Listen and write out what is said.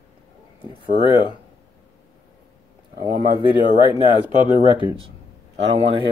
For real. I want my video right now. It's public records. I don't want to hear.